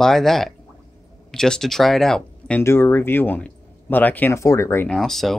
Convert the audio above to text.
Buy that just to try it out and do a review on it. But I can't afford it right now, so.